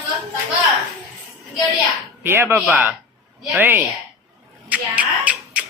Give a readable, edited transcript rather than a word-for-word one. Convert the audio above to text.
தங்கம், இங்க. டியா பாப்பா, ஏய். யா.